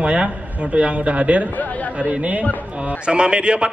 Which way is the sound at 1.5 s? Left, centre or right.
Left.